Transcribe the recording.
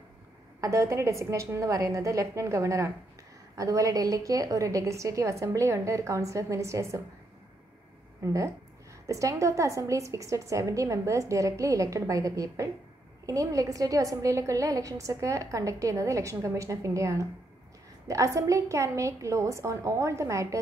അദ്ദേഹത്തിന്റെ ഡെസിഗ്നേഷൻ എന്ന് പറയുന്നത് ലെഫ്റ്റനൻറ്റ് ഗവർണറാണ്. അതുപോലെ ഡൽഹിക്ക് ഒരു ലെജിസ്ലേറ്റീവ് അസംബ്ലി ഉണ്ട്, ഒരു കൗൺസിൽ ഓഫ് മിനിസ്റ്റേഴ്സും ഉണ്ട്. The strength of the assembly is fixed at 70 members directly elected by the people. ഇനിയും ലെജിസ്ലേറ്റീവ് അസംബ്ലിയിലേക്കുള്ള ഇലക്ഷൻസൊക്കെ കണ്ടക്ട് ചെയ്യുന്നത് election commission of India ആണ്. The assembly can make laws on all the matters.